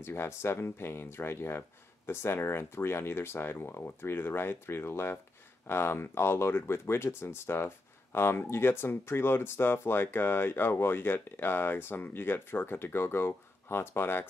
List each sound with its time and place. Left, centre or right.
0.0 s speech: left